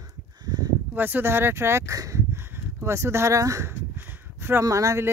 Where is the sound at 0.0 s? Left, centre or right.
Right.